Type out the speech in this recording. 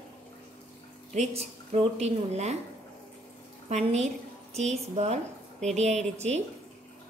Rich protein உள்ள பன்னீர் cheese ball ready ஆயிடுச்சு.